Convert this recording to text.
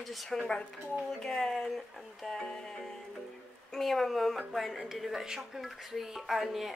Just hung by the pool again, and then me and my mum went and did a bit of shopping because we are near